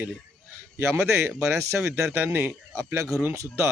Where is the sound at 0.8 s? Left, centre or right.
Right.